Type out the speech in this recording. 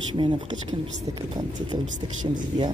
Mais أنا بقيتش كنلبس داك ال quantité، كنلبس داكشي مزيان.